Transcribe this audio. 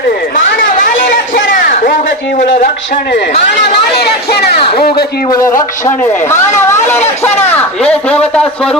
మానవాళి రక్షణ. మూగజీవుల రక్షణే. మానవాళి రక్షణ. మూగజీవుల రక్షణే. మానవాళి రక్షణ. ఏ దేవతా స్వరూప.